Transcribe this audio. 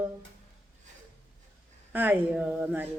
അയ്യോ, നല്ല.